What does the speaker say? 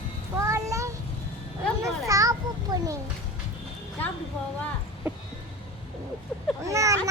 போல. சாப்பிட்டு போனேன். சாப்பிட்டு போவா.